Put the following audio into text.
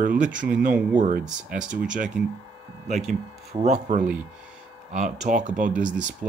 There are literally no words as to which I can properly talk about this display.